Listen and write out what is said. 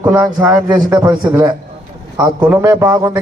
కులానికి సహాయం చేసిండే పరిస్థితిలే. ఆ కులమే బాగుంది.